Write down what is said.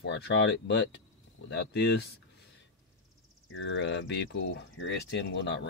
Before I tried it, but without this, your vehicle, your S10 will not run.